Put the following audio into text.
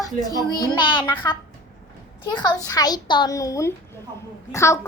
ทีวีแมนนะครับ ที่เขาใช้ตอนนู้น เขา